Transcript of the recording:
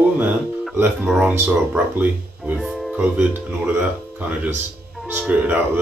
Man. I left Morón so abruptly with COVID and all of that, kind of just skirted out a